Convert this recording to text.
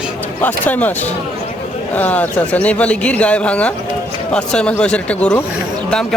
5-6 মাস। আচ্ছা আচ্ছা, নেপালি গির, গায়ে ভাঙা, 5-6 মাস বয়সের একটা গরু। দাম?